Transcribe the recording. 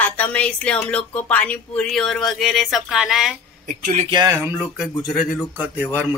सातम है, इसलिए हम लोग को पानी पूरी और वगैरह सब खाना है। एक्चुअली क्या है, हम लोग का गुजराती लोग का त्योहार।